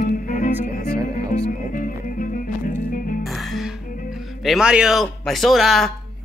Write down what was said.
Let's get inside the house and open it. Hey Mario, my soda!